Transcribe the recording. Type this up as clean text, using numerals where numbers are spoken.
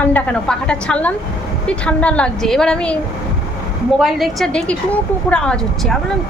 ঠান্ডা কেন? পাখাটা ছাড়লাম, কি ঠান্ডা লাগছে। এবার আমি মোবাইল দেখছি আর দেখি টু টু করে আওয়াজ হচ্ছে। আমি বললাম।